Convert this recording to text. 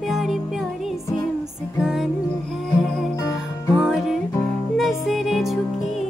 प्यारी प्यारी सी मुस्कान है और नजरें झुकी।